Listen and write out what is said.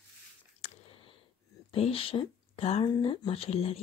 Pesce, carne, macelleria.